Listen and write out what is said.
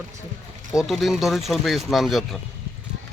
কতদিন ধরে চলবে এই স্নান যাত্রা?